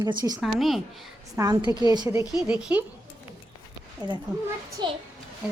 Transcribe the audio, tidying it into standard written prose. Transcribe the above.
গেছি স্নানে, স্নান থেকে এসে দেখি দেখি এ দেখো। ঘুমাচ্ছে।